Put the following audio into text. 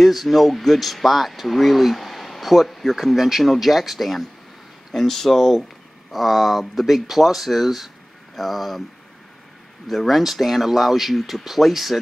Is no good spot to really put your conventional jack stand. And so the big plus is the Rennstand allows you to place it